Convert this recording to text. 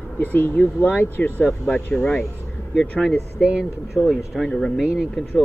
You see, you've lied to yourself about your rights. You're trying to stay in control. You're trying to remain in control.